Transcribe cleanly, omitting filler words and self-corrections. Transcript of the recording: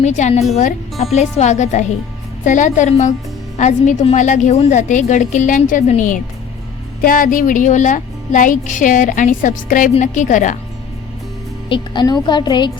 मी चॅनलवर आपले स्वागत आहे. चला तर मग आज मी तुम्हाला घेऊन जाते गडकिल्ल्यांच्या दुनियेत. त्याआधी व्हिडिओला लाईक, शेअर आणि सबस्क्राईब नक्की करा. एक अनोखा ट्रेक.